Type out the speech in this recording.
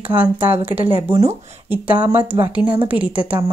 කාන්තාවකට ලැබුණු ඉතාමත් වටිනාම පිරිත තමයි.